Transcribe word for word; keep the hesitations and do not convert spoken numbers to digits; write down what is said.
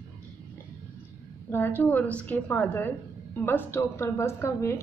राजू और उसके father bus stop पर बस का वेट।